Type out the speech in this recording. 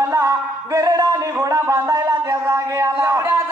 गरडा आणि घोडा बांधायला त्या जागी आला. एवढ्या.